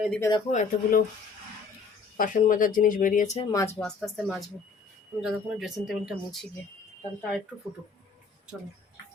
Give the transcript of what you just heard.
এদিকে দেখো এতগুলো বাসন মাজার জিনিস বেরিয়েছে, মাজবো, আস্তে আস্তে মাজবো। আমি যতক্ষণ ড্রেসিং টেবিলটা মুছি গিয়ে, তাহলে আর একটু ফুটুক। চলো।